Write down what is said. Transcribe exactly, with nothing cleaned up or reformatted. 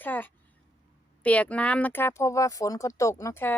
ค่ะ เปียกน้ำนะคะ เพราะว่าฝนเขาตกนะคะ